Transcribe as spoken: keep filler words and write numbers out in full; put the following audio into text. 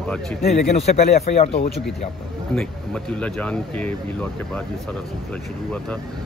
बातचीत नहीं, लेकिन उससे पहले F I R तो हो चुकी थी आपको। नहीं, मतीउल्लाह जान के वीलॉग के बाद ये सारा सिलसिला शुरू हुआ था।